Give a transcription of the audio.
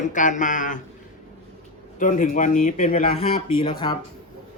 การมา จนถึงวันนี้เป็นเวลา 5 ปีแล้วครับ